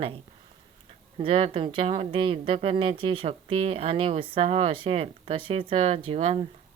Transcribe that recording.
नाही. जर तुमच्यामध्ये युद्ध करण्याची शक्ती आणि उत्साह असेल, तसेच जीवन.